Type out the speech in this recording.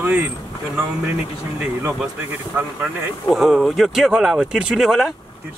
त्यो नउम्रिने किसिमले हिलो बस्दाखेरि फाल्नुपर्ने है। ओहो, यो के खोला हो? त्रिशुली खोला?